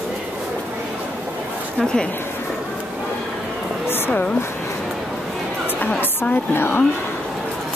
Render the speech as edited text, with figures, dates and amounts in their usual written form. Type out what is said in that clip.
Okay, so it's outside now.